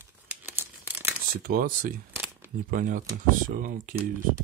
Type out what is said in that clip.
ситуаций непонятных. Все окей.